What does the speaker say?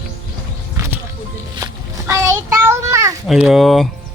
Malay tao ma. Ayo.